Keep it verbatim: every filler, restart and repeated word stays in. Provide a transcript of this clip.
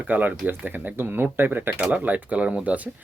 Colour viewers দেখেন, একদম note টাইপের একটা কালার, লাইট কালারের মধ্যে আছে।